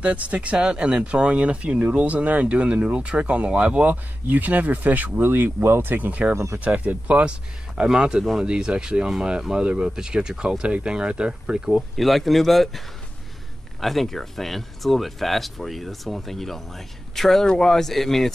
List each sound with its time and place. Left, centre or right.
0.0 s speech: right
6.3 s speech: right
6.6 s speech: right
12.0 s speech: centre